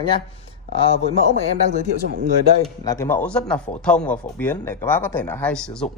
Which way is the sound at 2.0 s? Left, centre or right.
Right.